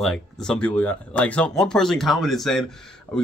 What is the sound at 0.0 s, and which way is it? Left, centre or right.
Speech, centre.